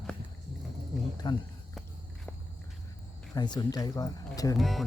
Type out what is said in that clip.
ทุกท่าน ใครสนใจก็เชิญนะคน